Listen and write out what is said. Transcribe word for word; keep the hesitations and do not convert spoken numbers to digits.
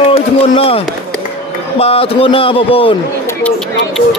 យធ្ងន់ណាស់បាទធ្ងន់ណាស់បងប្អូន។